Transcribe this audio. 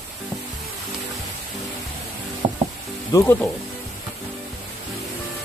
どういうこと？